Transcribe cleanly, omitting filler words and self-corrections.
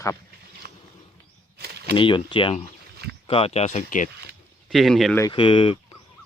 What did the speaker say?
ครับ อันนี้หยวนเจียง ก็จะสังเกต ที่เห็นเลยคือ